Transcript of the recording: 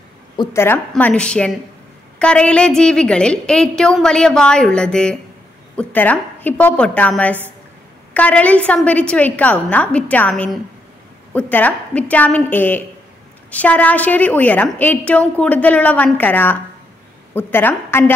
ഉത്തരം മനുഷ്യൻ. കരയിലെ ജീവികളിൽ ഏറ്റവും വലിയ വായുള്ളത്? ഉത്തരം ഹിപ്പോപ്പൊട്ടാമസ്. കരളിൽ സംഭരിച്ചു വയ്ക്കാവുന്ന വിറ്റാമിൻ? ഉത്തരം വിറ്റാമിൻ എ. ശരാശരി ഉയരം ഏറ്റവും കൂടുതലുള്ള വൻകര? ഉത്തരം.